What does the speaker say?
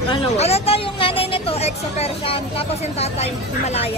Ano to yung nanay nito, exo-Persian. Tapos yung tatay, Himalaya.